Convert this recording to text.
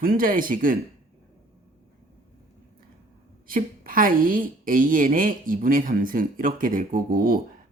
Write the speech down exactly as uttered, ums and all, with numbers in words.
분자의 식은 십 파이 에이엔의 이분의 삼승 이렇게 될 거고.